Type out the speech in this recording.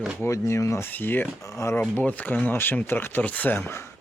Сьогодні у нас є роботка нашим тракторцем.